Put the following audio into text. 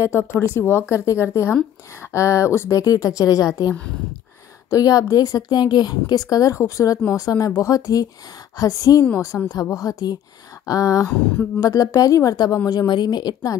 तो अब थोड़ी सी वॉक करते करते हम उस बेकरी तक चले जाते हैं। तो ये आप देख सकते हैं कि किस कदर खूबसूरत मौसम है, बहुत ही हसीन मौसम था, बहुत ही मतलब पहली मर्तबा मुझे मरी में इतना।